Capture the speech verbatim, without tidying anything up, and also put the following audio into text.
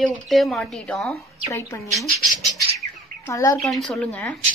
விட்டு மாட்டிட்டோம். ட்ரை பண்ணி நல்லா இருக்கான்னு சொல்லுங்கள்.